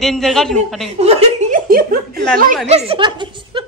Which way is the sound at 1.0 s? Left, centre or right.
Right.